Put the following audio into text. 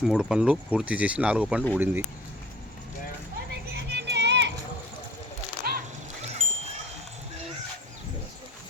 మూడు పనులు పూర్తి చేసి నాలుగు పనులు ఊడింది.